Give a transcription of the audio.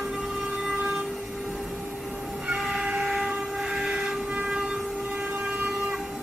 (no speech)